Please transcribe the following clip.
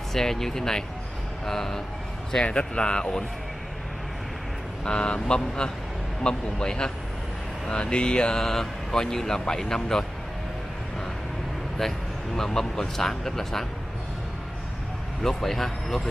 Xe như thế này, xe rất là ổn. Mâm ha, mâm cũng vậy ha. Đi coi như là 7 năm rồi. Đây, nhưng mà mâm còn sáng, rất là sáng. Lốp vậy ha, lốp.